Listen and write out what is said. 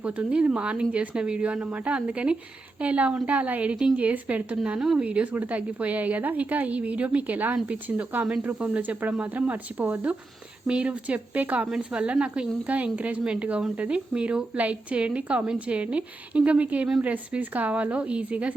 అయిపోతుంది. ఇది మార్నింగ్ చేసిన వీడియో అన్నమాట. అందుకని ఎలా ఉంటే అలా ఎడిటింగ్ చేసి పెడుతున్నాను. వీడియోస్ కూడా తగ్గిపోయాయి కదా. ఇక ఈ వీడియో మీకు ఎలా అనిపించిందో కామెంట్ రూపంలో చెప్పడం మాత్రం మర్చిపోవద్దు. మీరు చెప్పే కామెంట్స్ వల్ల నాకు ఇంకా ఎంకరేజ్మెంట్గా ఉంటుంది. మీరు లైక్ చేయండి, కామెంట్ చేయండి. ఇంకా మీకు ఏమేమి రెసిపీస్ కావాలో ఈజీగా.